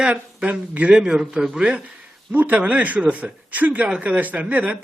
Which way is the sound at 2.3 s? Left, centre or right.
Right.